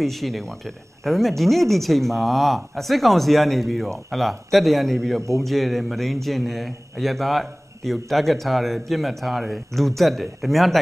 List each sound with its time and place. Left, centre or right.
0.0 s a man's voice: centre